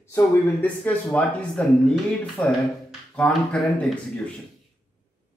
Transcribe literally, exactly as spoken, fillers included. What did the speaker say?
So we will discuss what is the need for concurrent execution.